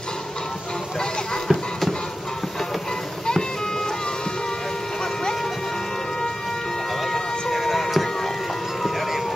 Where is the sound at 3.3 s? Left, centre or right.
Centre.